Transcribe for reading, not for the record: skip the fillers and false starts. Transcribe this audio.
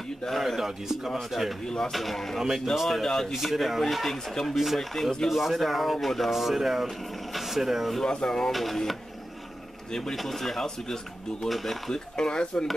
You died. All right, doggies, come out here. You lost that armor. I'll make them stay up here. No, dog, you give Sit down. everybody things. Come bring my things. You lost that armor, dog. Sit down. Sit down. You lost that armor, B. Is everybody close to their house? We just do go to bed quick. Oh, no, I just went to bed.